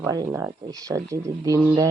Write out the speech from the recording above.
পারি না। ঈশ্বর যদি দিন দেয়।